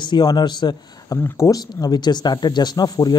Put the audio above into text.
Honors course, which has started just now 4 years.